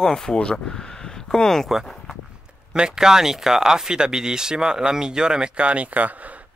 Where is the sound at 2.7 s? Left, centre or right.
Centre.